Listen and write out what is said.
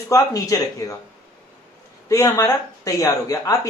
इसको आप नीचे रखिएगा। तो ये हमारा तैयार हो गया। आप।